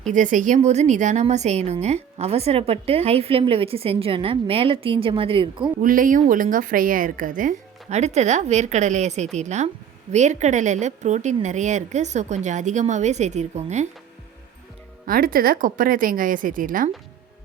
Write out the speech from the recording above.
இதை செய்யும்போது நிதானமாக செய்யணுங்க. அவசரப்பட்டு ஹை ஃப்ளேமில் வச்சு செஞ்சோன்னா மேலே தீஞ்ச மாதிரி இருக்கும், உள்ளேயும் ஒழுங்காக ஃப்ரையாக இருக்காது. அடுத்ததாக வேர்க்கடலையை சேர்த்திடலாம். வேர்க்கடலையில் ப்ரோட்டீன் நிறையா இருக்குது. ஸோ கொஞ்சம் அதிகமாகவே சேர்த்திருக்கோங்க. அடுத்ததாக கொப்பரை தேங்காயை சேர்த்திடலாம்.